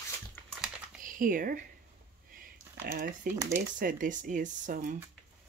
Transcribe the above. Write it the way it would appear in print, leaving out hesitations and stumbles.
Here, I think they said this is some